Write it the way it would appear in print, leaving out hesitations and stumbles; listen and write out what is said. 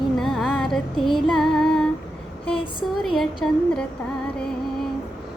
आरतीला हे सूर्यचंद्र तारे.